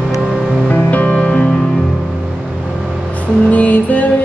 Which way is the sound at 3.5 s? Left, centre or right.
Left.